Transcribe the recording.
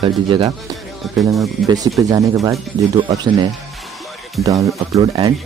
कर दीजिएगा। तो पहले हम बेसिक पे जाने के बाद जो दो ऑप्शन है, download upload and.